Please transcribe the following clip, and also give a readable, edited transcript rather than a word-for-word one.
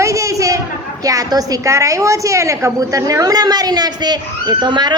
જાય છે કે આ તો શિકાર આવ્યો છે અને કબૂતરને હમણાં મારી નાખશે, એ તો મારો.